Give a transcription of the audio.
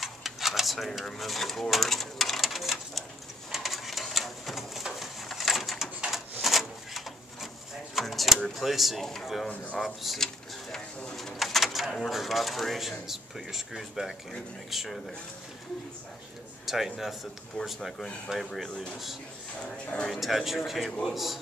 That's how you remove the board. And to replace it, you go in the opposite order of operations. Put your screws back in and make sure they're tight enough that the board's not going to vibrate loose. Reattach your cables.